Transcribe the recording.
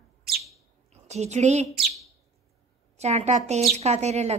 चीचड़ी चांटा तेज का तेरे लग।